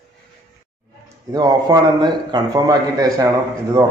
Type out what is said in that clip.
ഇത് ഓഫാണെന്ന് കൺഫേം ആക്കിയിട്ട് ശേഷമാണ് ഇത്.